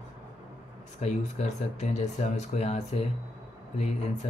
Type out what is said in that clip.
इसका यूज़ कर सकते हैं। जैसे हम इसको यहाँ से प्लीज़ इंसर्ट।